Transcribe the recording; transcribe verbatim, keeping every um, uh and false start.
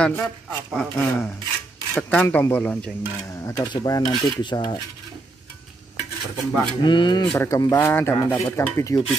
Uh, uh, tekan tombol loncengnya agar supaya nanti bisa berkembang, hmm, berkembang dan mendapatkan video-video.